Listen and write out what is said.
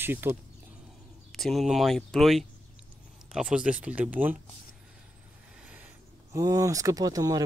Și tot ținut numai ploi, a fost destul de bun. Am scăpat în mare.